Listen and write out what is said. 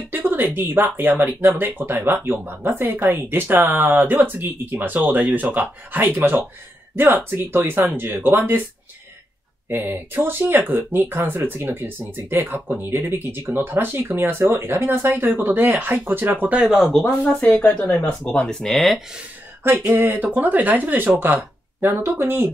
ということで D は誤り。なので答えは4番が正解でした。では次行きましょう。大丈夫でしょうか。はい、行きましょう。では次、問い35番です。強心薬に関する次の記述について、括弧に入れるべき軸の正しい組み合わせを選びなさいということで、はい、こちら答えは5番が正解となります。5番ですね。はい、このあたり大丈夫でしょうか。特に